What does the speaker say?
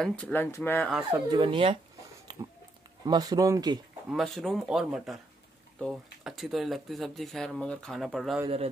Lunch में आज सब्जी बनी है मशरूम की, मशरूम और मटर। तो अच्छी तो नहीं लगती सब्जी खैर, मगर खाना पड़ रहा है। इधर।